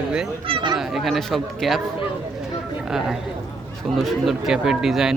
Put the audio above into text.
হ্যাঁ, এখানে সব ক্যাপ, হ্যাঁ, সুন্দর সুন্দর ক্যাপের ডিজাইন।